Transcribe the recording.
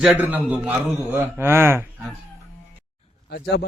ಜಡ್ರಿ ನಮ್ದು ಮಾರುದು. ಹಾ. ಅಜ್ಜ.